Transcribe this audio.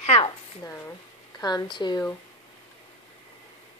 House. No. Come to.